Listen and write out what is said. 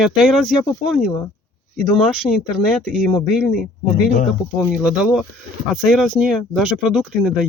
Той раз я поповнила. І домашній інтернет, і мобільний. Мобільника поповнила, дало. А цей раз ні, навіть продукти не дає.